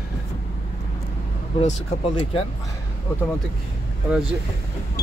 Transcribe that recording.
Burası kapalıyken otomatik aracı.